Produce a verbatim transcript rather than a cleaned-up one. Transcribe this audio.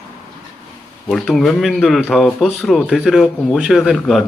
월등 면민들 다 버스로 대절해갖고 모셔야 되는 거 아니에요?